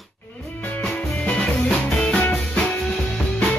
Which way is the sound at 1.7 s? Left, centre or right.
Centre.